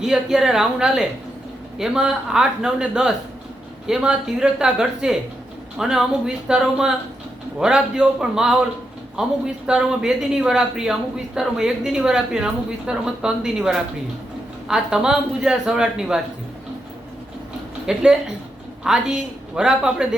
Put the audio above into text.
જે અત્યારે રાઉન્ડ હાલે એમાં 8, 9 ને 10 એમાં તીવ્રતા ઘટશે અને અમુક વિસ્તારોમાં વરાપ જેવો પણ માહોલ, અમુક વિસ્તારોમાં 2 દીની વરાપ રહી, અમુક વિસ્તારોમાં 1 દીની વરાપ રહી અને અમુક વિસ્તારોમાં 3 દીની વરાપ રહી. આ તમામ ગુજરાત સૌરાષ્ટ્રની વાત છે. એટલે આજે વરાપ આપણે.